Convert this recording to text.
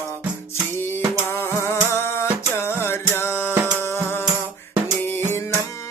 ಶಿವಾಚಾರ್ಯ. ನೀ.